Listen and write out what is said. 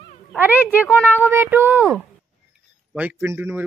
अरे जे कौन आगो बेटू? भाई पिंटू ने मेरे।